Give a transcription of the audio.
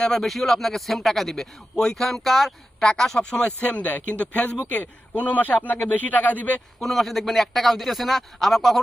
বেশি হলেও আপনাকে সেম টাকা দিবে। ওইখানকার টাকা সবসময় সেম দেয়। কিন্তু ফেসবুকে কোনো মাসে আপনাকে বেশি টাকা দিবে, কোনো মাসে দেখবেন এক টাকাও দিতেছে না, আবার কখনো।